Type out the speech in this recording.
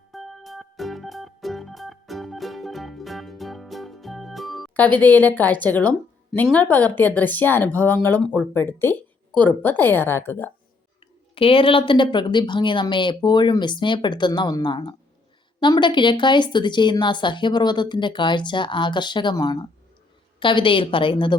കവിതയിലെ കാഴ്ചകളും നിങ്ങൾ പകർത്തിയ ദൃശ്യാനുഭവങ്ങളും ഉൾപ്പെടുത്തി കുറിപ്പ് തയ്യാറാക്കുക. കേരളത്തിന്റെ പ്രകൃതി ഭംഗി നമ്മെ എപ്പോഴും വിസ്മയപ്പെടുത്തുന്ന ഒന്നാണ്. നമ്മുടെ കിഴക്കായി സ്ഥിതി ചെയ്യുന്ന സഹ്യപർവ്വതത്തിന്റെ കാഴ്ച ആകർഷകമാണ്. കവിതയിൽ പറയുന്നത്.